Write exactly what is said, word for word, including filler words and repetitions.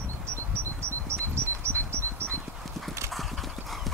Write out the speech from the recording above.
(no speech)